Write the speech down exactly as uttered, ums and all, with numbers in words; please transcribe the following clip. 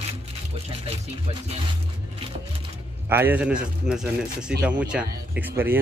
ochenta y cinco al cien. Ah, ya se neces- se necesita mucha experiencia.